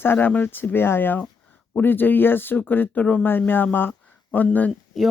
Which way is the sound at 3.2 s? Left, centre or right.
Left.